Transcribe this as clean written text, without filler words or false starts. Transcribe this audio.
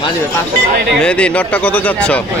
মেহেদি, নটটা কত যাচ্ছ?